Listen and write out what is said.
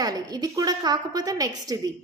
ఇది కూడా కాకపోతే నెక్స్ట్ ఇది.